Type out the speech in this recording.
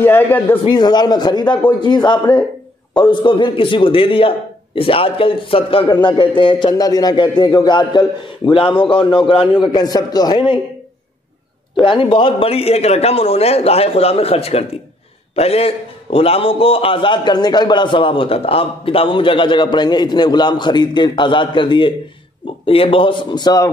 यह है कि 10-20 हज़ार में ख़रीदा कोई चीज़ आपने और उसको फिर किसी को दे दिया। जैसे आजकल सदका करना कहते हैं, चंदा देना कहते हैं, क्योंकि आजकल गुलामों का और नौकरानियों का कंसेप्ट तो है नहीं, तो यानी बहुत बड़ी एक रकम उन्होंने राह खुदा में खर्च कर दी। पहले गुलामों को आज़ाद करने का भी बड़ा सवाब होता था। आप किताबों में जगह जगह पढ़ेंगे, इतने गुलाम खरीद के आज़ाद कर दिए, ये बहुत सवाब।